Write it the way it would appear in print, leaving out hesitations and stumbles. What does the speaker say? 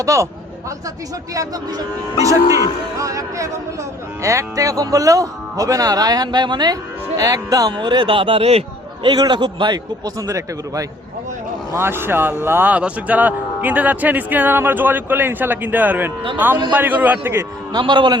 কত? পালসার 63, একদম 63। 63? হ্যাঁ, এক টাকা কম বললে হবে না। এক টাকা কম বললেও হবে না। রায়হান ভাই মানে একদম। ওরে দাদা রে, এই গরুটা খুব ভাই খুব পছন্দের একটা গরু ভাই, মাশাআল্লাহ। দর্শক যারা কিনতে যাচ্ছেন স্ক্রিনে নাম্বার যোগাযোগ করলে ইনশাআল্লাহ কিনতে পারবেন আমবাড়ি গরুর হাট থেকে। নাম্বার বলেন।